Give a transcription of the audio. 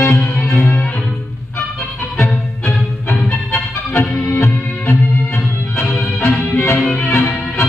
(no speech)